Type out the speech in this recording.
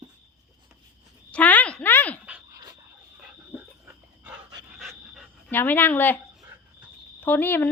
ช้างนั่ง ยังไม่นั่งเลย โทนี่มัน